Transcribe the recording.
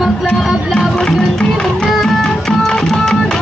Maglabot.